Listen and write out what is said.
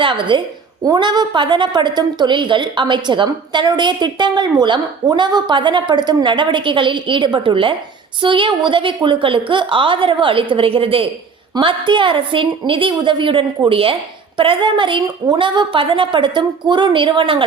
அதாவது உணவு பதனப்படுத்தும் தொழில்கள் அமைச்சகம் தன்னுடைய திட்டங்கள் மூலம் உணவு பதனப்படுத்தும் நடவடிக்கைகளில் ஈடுபட்டுள்ள சுய உதவி குழுக்களுக்கு ஆதரவு அளித்து வருகிறது. மத்திய அரசின் நிதி உதவியுடன் கூடிய பிரதமரின் உணவு பதனப்படுத்தும் குறு நிறுவனங்கள்.